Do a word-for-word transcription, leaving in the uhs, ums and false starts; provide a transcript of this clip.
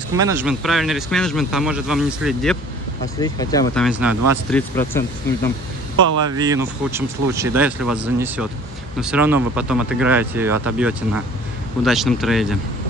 Риск-менеджмент, правильный риск-менеджмент поможет вам не слить деп, а слить хотя бы, там, не знаю, двадцать-тридцать процентов, ну, там, половину в худшем случае, да, если вас занесет. Но все равно вы потом отыграете ее, отобьете на удачном трейде.